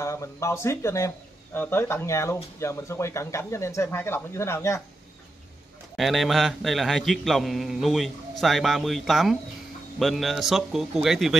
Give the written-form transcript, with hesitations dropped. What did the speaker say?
Mình bao ship cho anh em tới tận nhà luôn. Giờ mình sẽ quay cận cảnh cho anh em xem hai cái lồng nó như thế nào nha. Anh em ha, đây là hai chiếc lồng nuôi size 38 bên shop của Cu Gáy TV.